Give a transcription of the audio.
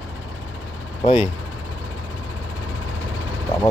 Aí. Tava.